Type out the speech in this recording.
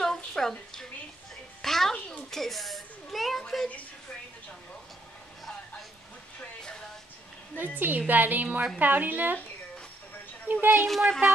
Go from pouting to laughing. Let's see, you got any more pouty lip? You got any more pouty?